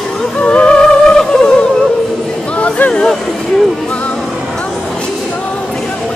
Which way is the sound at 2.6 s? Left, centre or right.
Left.